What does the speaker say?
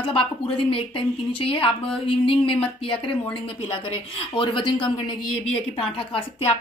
मतलब आपको पूरे दिन में एक टाइम पीनी चाहिए। आप इवनिंग में मत पिया करें, मॉर्निंग में पीला करें। और वजन कम करने की ये भी है कि पराठा खा सकते हैं आप।